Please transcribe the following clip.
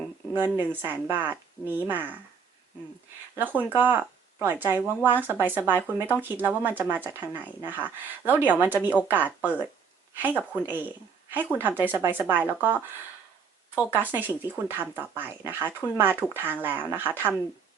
เงิน100,000 บาทนี้มา แล้วคุณก็ปล่อยใจว่างๆ สบายๆ คุณไม่ต้องคิดแล้วว่ามันจะมาจากทางไหนนะคะ แล้วเดี๋ยวมันจะมีโอกาสเปิดให้กับคุณเอง ให้คุณทำใจสบายๆ แล้วก็ โฟกัสในสิ่งที่คุณทำต่อไปนะคะ คุณมาถูกทางแล้วนะคะทำ